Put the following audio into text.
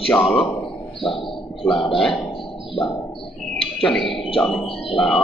ខ្យល់បាទថ្លាដែរបាទចុះនេះចောက်នេះថ្លា។